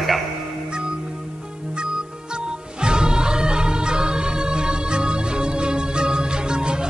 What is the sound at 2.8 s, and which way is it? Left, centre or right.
Music, right.